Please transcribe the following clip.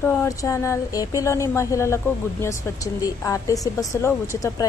To our channel. ఏపీలోని మహిళలకు good news వచ్చింది. ఆర్టీసీ బస్సులో ఉచిత.